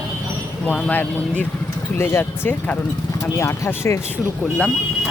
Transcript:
মহামায়ার মন্দির খুলে যাচ্ছে, কারণ আমি 28-এ শুরু করলাম।